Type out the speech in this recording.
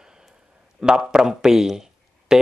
17។